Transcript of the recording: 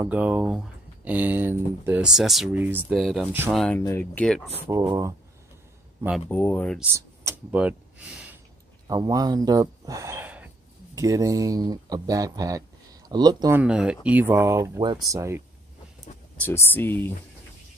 Ago and the accessories that I'm trying to get for my boards, but I wind up getting a backpack. I looked on the Evolve website to see.